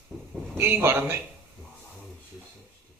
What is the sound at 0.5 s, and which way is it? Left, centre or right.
Speech, right.